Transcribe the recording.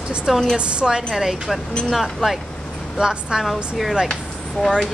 Just only a slight headache, but not like last time I was here like 4